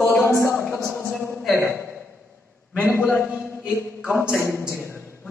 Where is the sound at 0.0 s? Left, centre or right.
Centre.